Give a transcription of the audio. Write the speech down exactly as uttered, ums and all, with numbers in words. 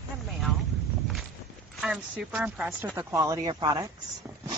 The mail. I'm super impressed with the quality of products.